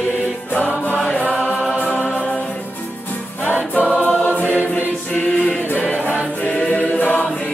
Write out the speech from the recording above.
Mig ej. Han går ved min side, han leder.